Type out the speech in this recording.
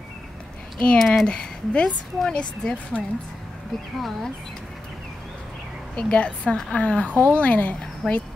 And this one is different because it got some hole in it right.